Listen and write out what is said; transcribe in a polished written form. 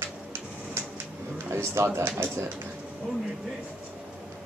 I just thought that I said.